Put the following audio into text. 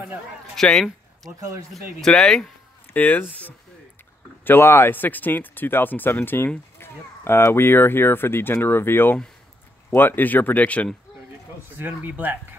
Shane. What color is the baby? Today is July 16th, 2017. Yep. We are here for the gender reveal. What is your prediction? It's going to be black.